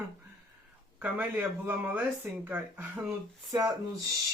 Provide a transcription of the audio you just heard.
Камелія була малесенька, ну ця, ну.